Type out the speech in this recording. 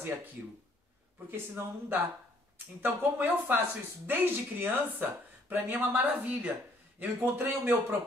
Aquilo, porque senão não dá. Então, como eu faço isso desde criança, para mim é uma maravilha. Eu encontrei o meu propósito.